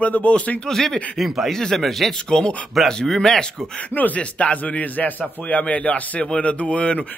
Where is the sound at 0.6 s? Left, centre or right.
Centre.